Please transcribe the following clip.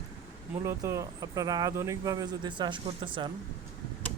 মূলত আপনারা আধুনিকভাবে যদি চাষ করতে চান।